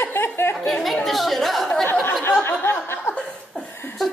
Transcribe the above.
I can't make this shit up.